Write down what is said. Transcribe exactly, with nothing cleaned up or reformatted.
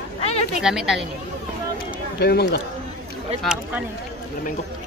Lami tali ni. Kayo mangga. Ah. Lameng ko.